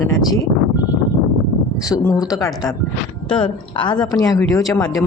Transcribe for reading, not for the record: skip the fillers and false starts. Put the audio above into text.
लग्नाची मुहूर्त काढतात. तर आज आपण या व्हिडिओच्या माध्यमातून.